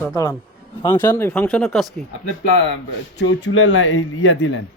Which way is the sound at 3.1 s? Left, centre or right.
Left.